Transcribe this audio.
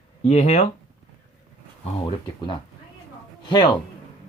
이해해요? 아, 어렵겠구나. Hell.